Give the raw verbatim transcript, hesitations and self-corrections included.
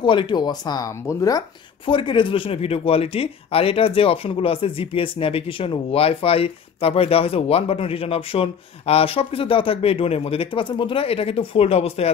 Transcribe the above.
Quality awesome বন্ধুরা, four কে রেজলিউশনের video quality. আর এটা যে অপশনগুলো আছে, GPS, navigation, wifi, তারপরে দেওয়া হয়েছে one button return option, সব কিছু দেওয়া থাকবে এই ড্রোনের মধ্যে। দেখতে পাচ্ছেন বন্ধুরা, এটা কিন্তু ফোল্ড অবস্থায়।